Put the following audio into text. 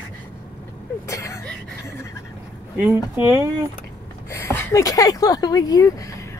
Michaela, will you?